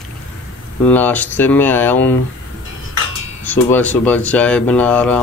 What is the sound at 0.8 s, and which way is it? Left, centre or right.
Speech, centre.